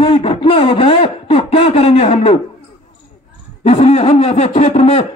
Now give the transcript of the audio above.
कोई घटना हो जाए तो क्या करेंगे हम लोग। इसलिए हम ऐसे क्षेत्र में।